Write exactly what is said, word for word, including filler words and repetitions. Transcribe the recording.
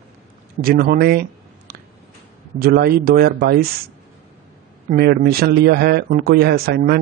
जिन्होंने जुलाई दो हज़ार बाईस में एडमिशन लिया है उनको यह असाइनमेंट।